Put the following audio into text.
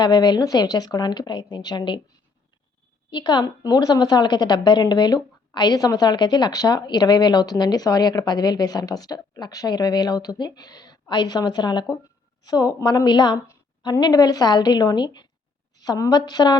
50,000ను save చేసుకోవడానికి ప్రయత్నించండి. ఇక 3 సంవత్సరాలకైతే 72,000, 5 సంవత్సరాలకైతే 1,20,000 అవుతుందండి. సారీ, అక్కడ 10,000 వేశాను ఫస్ట్. 1,20,000 అవుతుంది 5 సంవత్సరాలకు. సో మనం ఇలా 12,000 శాలరీలోని సంవత్సరానికి.